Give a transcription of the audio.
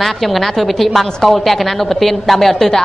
ខ្ញុំកណាធ្វើពិធីបាំងស្កូលតែកណានុបទានដើម្បីឧទ្ទិសទៅ។